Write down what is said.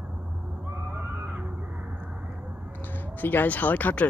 See guys, helicopter.